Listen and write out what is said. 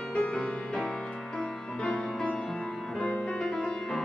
(no speech)